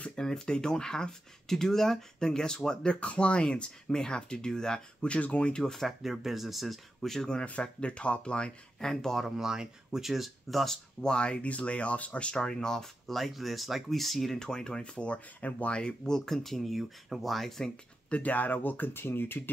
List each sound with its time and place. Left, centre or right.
0.1 s speech: centre
5.1 s speech: left
5.5 s speech: centre
5.8 s speech: centre
7.6 s speech: left
9.4 s speech: centre
11.0 s speech: left
12.4 s speech: centre
14.3 s speech: centre
15.0 s speech: left
15.8 s speech: centre
18.1 s speech: left
19.0 s speech: left